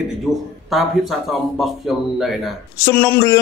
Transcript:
ត្តិយសតើភាពស័ក្តិសមរបស់ខ្ញុំនៅឯណា? សំណុំរឿង។